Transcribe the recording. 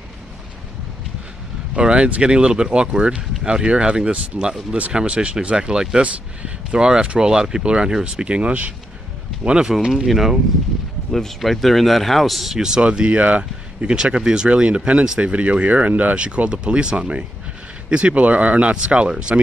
All right, it's getting a little bit awkward out here having this conversation exactly like this. There are, after all, a lot of people around here who speak English. One of whom lives right there in that house. You saw the, you can check out the Israeli Independence Day video here, and she called the police on me. These people are not scholars. I mean,